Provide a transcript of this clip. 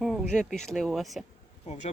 О, вже пішли оси. О, вже.